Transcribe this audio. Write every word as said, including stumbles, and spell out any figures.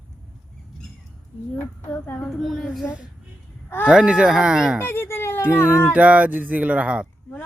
YouTube এখন মনে হচ্ছে। হ্যাঁ, নিচে, হ্যাঁ। জিতে নিল। তিনটা জিতে গেল রাহাত।